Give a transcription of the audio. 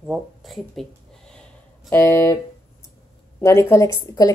Vont triper. Dans les collections.